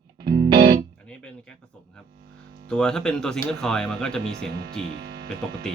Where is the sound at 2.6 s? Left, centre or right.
Centre.